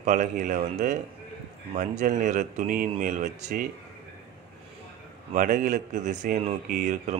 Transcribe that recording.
பலகையில் வந்து மஞ்சள் நிற துணியின் மேல் வச்சு வடகிழக்கு திசையை நோக்கி இருக்கிற.